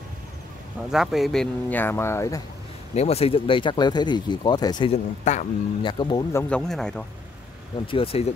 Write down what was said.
Nó giáp với bên nhà mà ấy này. Nếu mà xây dựng đây chắc nếu thế thì chỉ có thể xây dựng tạm nhà cấp 4 giống giống thế này thôi, còn chưa xây dựng.